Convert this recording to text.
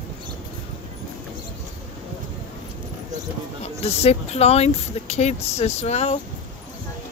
Got the zip line for the kids as well.